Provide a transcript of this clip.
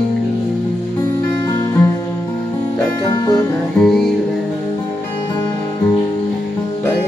Takkan pernah hilang.